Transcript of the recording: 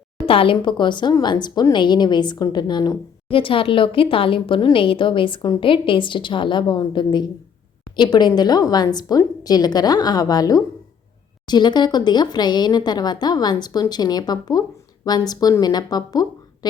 తాలింపు కోసం 1 స్పూన్ నెయ్యిని వేసుకుంటున్నాను. చారులోకి తాలింపును నెయ్యితో వేసుకుంటే టేస్ట్ చాలా బాగుంటుంది. ఇప్పుడు ఇందులో 1 స్పూన్ జీలకర్ర, ఆవాలు. జీలకర్ర కొద్దిగా ఫ్రై అయిన తర్వాత 1 స్పూన్ శనగపప్పు, 1 స్పూన్ మినపప్పు,